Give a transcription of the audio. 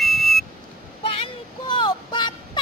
Ban ko.